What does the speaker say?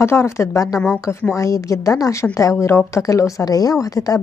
هتعرف تتبنى موقف مؤيد جدا عشان تقوي روابطك الأسرية وهتتقبل.